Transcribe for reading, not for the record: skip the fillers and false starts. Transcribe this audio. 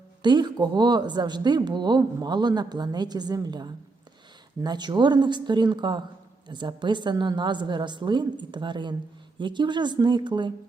Тих, кого завжди було мало на планеті Земля. На чорних сторінках записано назви рослин і тварин, які вже зникли.